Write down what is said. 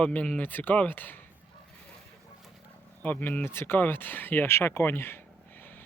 Обмін не цікавить. Обмін не цікавить. Є ще коні.